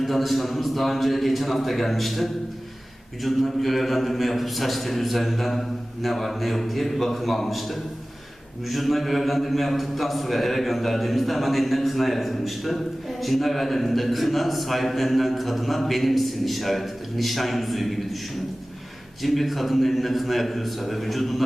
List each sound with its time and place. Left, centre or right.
0.0 s a man's voice: centre
19.2 s a man's voice: centre